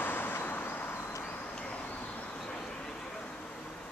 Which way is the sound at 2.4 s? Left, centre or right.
Centre.